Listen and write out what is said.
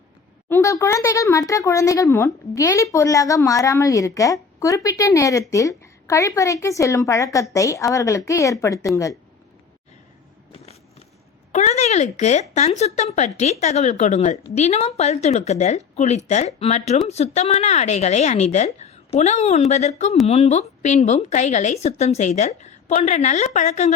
உங்கள் குழந்தைகள் மற்ற குழந்தைகள் முன் கேலி பொருளாக மாறாமல் இருக்க குறிப்பிட்ட நேரத்தில் கழிப்பறைக்கு செல்லும் பழக்கத்தை அவர்களுக்கு ஏற்படுத்துங்கள். குழந்தைகளுக்கு தன் சுத்தம் பற்றி தகவல் கொடுங்கள். தினமும் பல் துலக்குதல், குளித்தல் மற்றும் சுத்தமான ஆடைகளை அணிதல், உணவு உண்பதற்கு முன்பும் பின்பும் கைகளை சுத்தம் செய்தல் போன்ற நல்ல பழக்கங்கள்.